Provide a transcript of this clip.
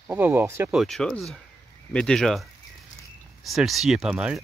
On va voir s'il n'y a pas autre chose. Mais déjà, celle-ci est pas mal.